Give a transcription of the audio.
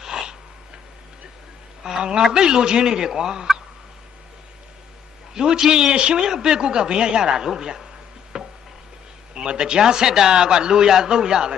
ဟာငါသိလိုချင်နေတယ်ကွာ။လိုချင်ရင်အရှင်ဘုရားပဲ့ကုတ်ကဘယ်ရရတာတော့ဗျာ။မတရားဆက်တာကွာလိုရာသုံးရ။